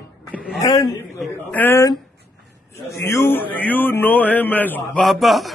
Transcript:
And you know him as Baba.